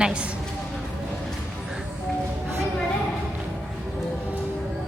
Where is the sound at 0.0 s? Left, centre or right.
Centre.